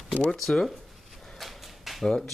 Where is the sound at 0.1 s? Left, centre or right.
Left.